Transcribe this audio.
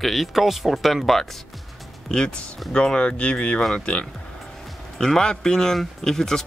It costs for 10 bucks. It's gonna give you even a thing. In my opinion, if it's a